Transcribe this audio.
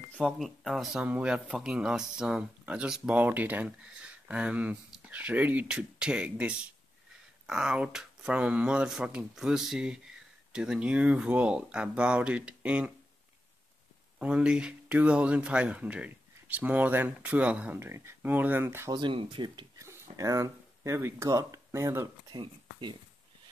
Fucking awesome, we are fucking awesome. I just bought it and I'm ready to take this out from a motherfucking pussy to the new world. I bought it in only 2500. It's more than 1200, more than 1050. And here we got another thing here.